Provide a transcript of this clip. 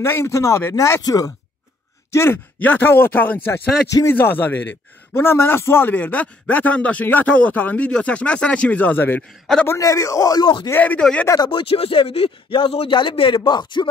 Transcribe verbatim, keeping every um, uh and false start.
Nə imtina ver? Nə üçün? Gir yataq otağını çək. Sənə kim icazə verib? Buna mənə sual ver də. Vətəndaşın yataq otağını video çəkməyə sənə kim icazə verib? Hətta bunun evi o yoxdur, evi də yox. Dədə bu kimin evidir? Yazığı gəlib verib. Bax,